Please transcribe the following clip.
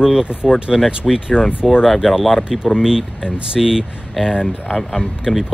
Really looking forward to the next week here in Florida. I've got a lot of people to meet and see, and I'm going to be